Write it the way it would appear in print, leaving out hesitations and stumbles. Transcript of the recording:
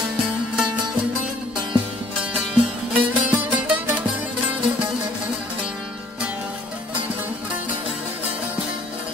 (no speech)